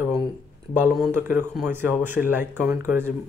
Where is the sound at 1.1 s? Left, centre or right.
Centre.